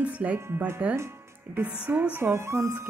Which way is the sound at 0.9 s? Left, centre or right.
Right.